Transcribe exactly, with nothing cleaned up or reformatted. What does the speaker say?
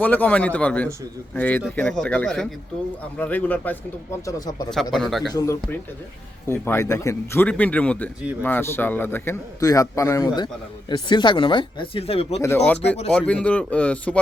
বলে কমায় নিতে পারবে। অবশ্যই, জি, কিছুটা এই দেখেন একটা তো হতে পারে, কালেকশন। কিন্তু আমরা রেগুলার প্রাইস কিন্তু পঞ্চান্ন ছাপ্পান্ন টাকা। ছাপ্পান্ন টাকা। কি সুন্দর প্রিন্ট এই যে। ও ভাই দেখেন ঝুরি প্রিন্টের মধ্যে, জি ভাই, ছোট মাশাআল্লাহ দেখেন দুই হাত পানার মধ্যে। পানার মধ্যে। সিল থাকবে না ভাই? হ্যাঁ, সিল থাকবে প্রতি গজ কাপড়ে seal। Aurobindo super.